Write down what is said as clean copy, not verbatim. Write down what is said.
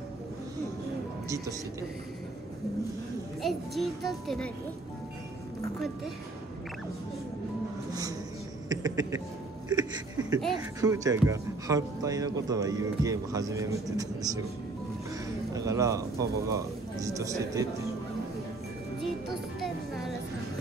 じっとしてて。え、じっとって何？ここで。え、ふーちゃんが反対のことは言うゲーム始めるって言ったんですよ。だからパパがじっとしててって。じっとしてるならさ。